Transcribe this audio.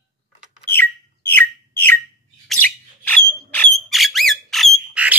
(no speech)